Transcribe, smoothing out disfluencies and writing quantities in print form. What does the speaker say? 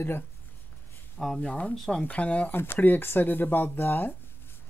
Yarn, so I'm pretty excited about that.